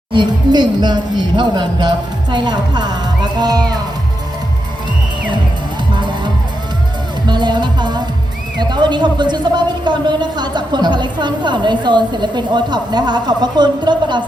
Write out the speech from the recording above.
อีก 1 นาทีเท่านั้นครับ ใช่แล้วค่ะ แล้วก็ มาแล้ว มาแล้วนะคะ แล้วก็วันนี้ขอบคุณชุดสภาพิธีกรด้วยนะคะ จากคนคอลเลกชันค่ะในโซนศิลปินโอท็อปนะคะ ขอบพระคุณเครื่องประดับ